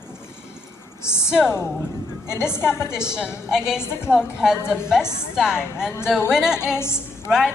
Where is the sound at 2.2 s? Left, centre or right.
Left.